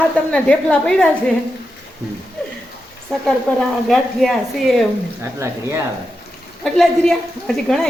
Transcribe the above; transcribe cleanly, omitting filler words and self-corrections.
આ તમને ઢેફલા પડ્યા છે, શકરપરા, ગાંઠિયા, સેવ. આટલા જ રહ્યા હવે. એટલા જ રહ્યા, હજી ઘણા.